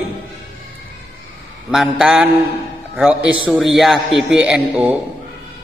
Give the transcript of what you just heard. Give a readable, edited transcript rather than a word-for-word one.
Mantan Rois Syuriah PBNU.